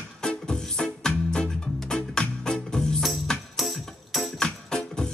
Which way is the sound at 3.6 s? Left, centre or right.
Centre.